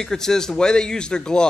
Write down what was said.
Secrets is the way they use their gloves.